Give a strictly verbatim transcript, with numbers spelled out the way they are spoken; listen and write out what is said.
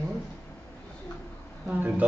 Entonces,